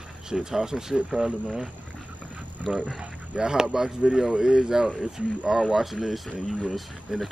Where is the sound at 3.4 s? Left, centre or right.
Centre.